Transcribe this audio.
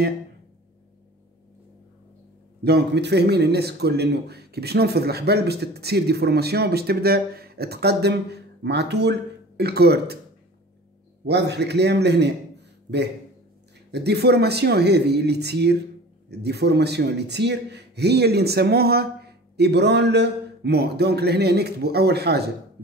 Donc متفاهمين الناس الكل انه كي باش ننفض الحبل باش تصير déformation، باش تبدا تقدم مع طول ال corde. واضح الكلام لهنا؟ باهي، ال déformation هذه اللي تصير، ال déformation اللي تصير هي اللي نسموها ébranlement. Donc لهنا نكتبوا أول حاجة.